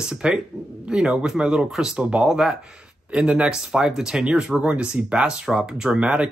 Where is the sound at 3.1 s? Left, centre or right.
Right.